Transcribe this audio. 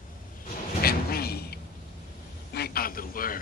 And we are the world.